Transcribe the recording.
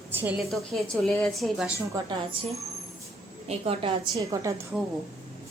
ছেলে তো খেয়ে চলে গেছে, এই বাসন কটা আছে, এই কটা আছে, এই কটা ধোবো।